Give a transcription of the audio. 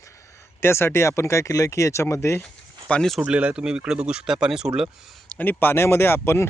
त्यासाठी आपण काय केलं की याच्यामध्ये पाणी सोडलेलं आहे. तुम्ही इकडे बघू शकता, पाणी सोडलं आणि पाण्यामध्ये आपण.